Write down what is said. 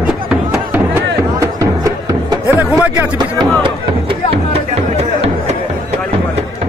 घुमा क्या।